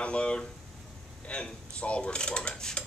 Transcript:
Download and SOLIDWORKS format.